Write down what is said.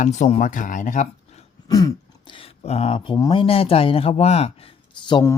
ส่งมาขายนะครับ ผมไม่แน่ใจนะครับว่าส่ง